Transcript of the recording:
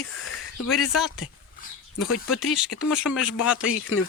Вирізати. Ну, хоч потрішки, тому що ми ж багато їх не.